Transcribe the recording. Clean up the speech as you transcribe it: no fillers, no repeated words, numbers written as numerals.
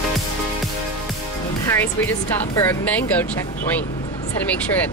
All right, so we just stopped for a mango checkpoint. Just had to make sure that